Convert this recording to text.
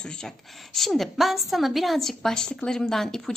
Oluşturacak. Şimdi ben sana birazcık başlıklarımdan ipucu